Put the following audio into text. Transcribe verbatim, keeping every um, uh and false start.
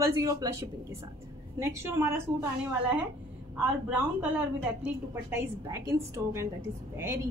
Zero plus shipping के साथ। Next जो हमारा सूट आने वाला है, our brown colour with applique dupatta is back in stock and that is very।